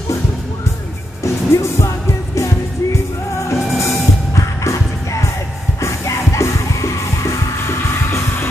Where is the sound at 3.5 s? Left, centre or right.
Centre.